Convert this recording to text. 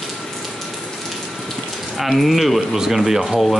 I knew it was going to be a hole